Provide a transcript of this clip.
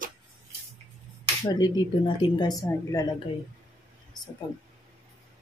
Bali dito natin guys ilalagay sa pag.